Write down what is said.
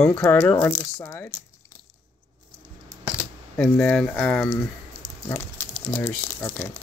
Bonecarver on this side. And then, oh, there's, okay.